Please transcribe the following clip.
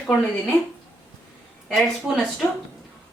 ಇಟ್ಕೊಂಡಿದ್ದೀನಿ 2 ಸ್ಪೂನಷ್ಟು.